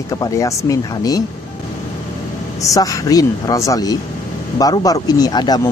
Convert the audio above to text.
Kepada Yasmin Hani, Sahrin Razali baru-baru ini ada.